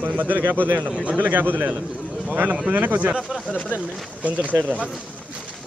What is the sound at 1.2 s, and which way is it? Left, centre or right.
Speech, right.